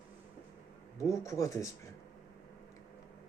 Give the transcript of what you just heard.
Bu kuka tesbihi.